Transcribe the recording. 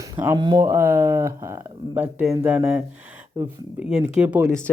അമ്മ മറ്റേ എന്താണ്, എനിക്ക് പോലീസ്.